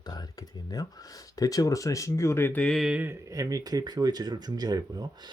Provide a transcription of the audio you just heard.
이렇게 되어 있네요. 대책으로서는 신규 의뢰대의 MEKPO의 제조를 중지하였고요.